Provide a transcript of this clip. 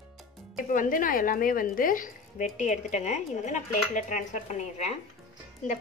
இப்போ வந்து நான் எல்லாமே வந்து வெட்டி எடுத்துட்டேங்க. இது வந்து நான் பிளேட்டில் ட்ரான்ஸ்ஃபர் பண்ணிடுறேன். இந்த